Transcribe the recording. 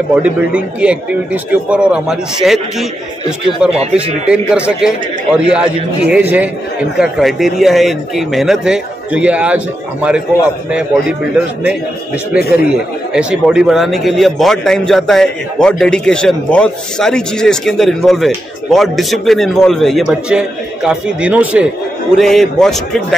Body building की activities के ऊपर और हमारी सेहत की इसके ऊपर वापस रिटेन कर सके। और ये आज इनकी एज है, इनका क्राइटेरिया है, इनकी मेहनत है जो ये आज हमारे को अपने बॉडी बिल्डर्स ने डिस्प्ले करी है। ऐसी बॉडी बनाने के लिए बहुत टाइम जाता है, बहुत डेडिकेशन, बहुत सारी चीज़ें इसके अंदर इन्वॉल्व है, बहुत डिसिप्लिन इन्वॉल्व है। ये बच्चे काफ़ी दिनों से पूरे बहुत स्ट्रिक्ट।